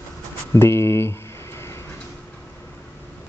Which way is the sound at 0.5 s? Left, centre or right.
Left.